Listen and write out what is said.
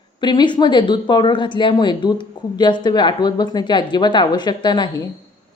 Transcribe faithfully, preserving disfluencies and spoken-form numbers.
प्रीमिक्समध्ये दूध पावडर घातल्यामुळे दूध खूप जास्त वेळ आटवत बसण्याची अजिबात आवश्यकता नाही.